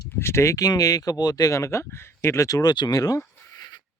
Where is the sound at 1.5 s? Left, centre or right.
Left.